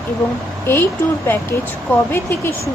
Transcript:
এবং এই tour package কবে থেকে শুরু।